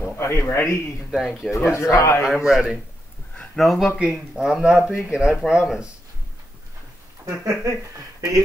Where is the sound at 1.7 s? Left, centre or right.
Left.